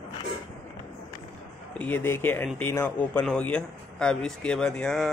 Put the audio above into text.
तो ये देखिए एंटीना ओपन हो गया। अब इसके बाद यहाँ।